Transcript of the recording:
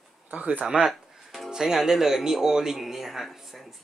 ก็คือสามารถ ใช้งานได้เลยมี O-ring นี่นะฮะเส้นสี